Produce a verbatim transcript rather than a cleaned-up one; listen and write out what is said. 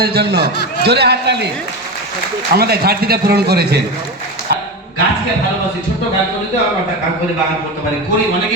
জন্য জোরে হাততালি। আমাদের ঘাটতিটা পূরণ করেছে। গাছকে ভালোবাসি, ছোট্ট গাছ করলে আমরা একটা গাছ করে বাগান করতে পারি, করি অনেকে।